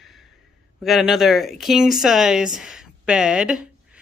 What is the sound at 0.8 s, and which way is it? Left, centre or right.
Speech, centre.